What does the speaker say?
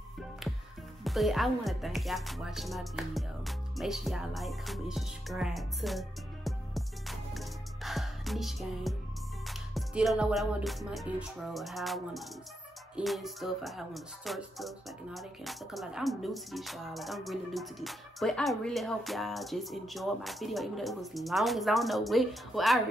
But I want to thank y'all for watching my video. Make sure y'all like, comment, and subscribe to Neisha Gang. Still don't know what I want to do for my intro or how I want to end stuff or how I want to start stuff, like, and all that kind of stuff. Cause like, I'm new to this, y'all. Like, I'm really new to this. But I really hope y'all just enjoy my video, even though it was long as I don't know what. Well, I